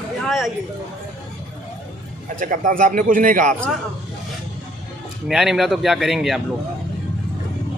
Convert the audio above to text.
यहाँ आइए। अच्छा, कप्तान साहब ने कुछ नहीं कहा आपसे? न्याय नहीं मिला तो क्या करेंगे आप लोग?